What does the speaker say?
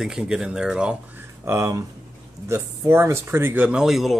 Can get in there at all. The form is pretty good. My only little